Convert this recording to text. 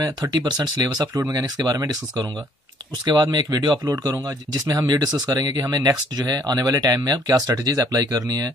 मैं 30% syllabus of fluid mechanics के बारे में डिस्कस करूंगा। उसके बाद मैं एक वीडियो अपलोड करूंगा जिसमें हम ये डिस्कस करेंगे कि हमें नेक्स्ट जो है आने वाले टाइम में अब क्या स्ट्रेटजीज अप्लाई करनी है।